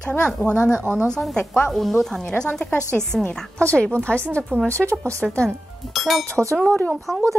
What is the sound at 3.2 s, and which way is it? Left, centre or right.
A woman's voice, centre.